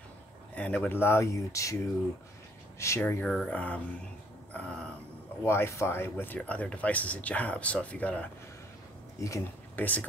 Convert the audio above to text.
And it would allow you to share your Wi-Fi with your other devices that you have. So if you got a, you can basically